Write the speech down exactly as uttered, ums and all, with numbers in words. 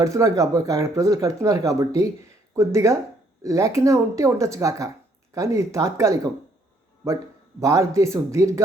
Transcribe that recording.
కడుతున్నారు కాబట్టి, అక్కడ ప్రజలు కడుతున్నారు కాబట్టి కొద్దిగా లేకనా ఉంటే ఉండొచ్చు కాక, కానీ ఇది తాత్కాలికం. బట్ భారతదేశం దీర్ఘ.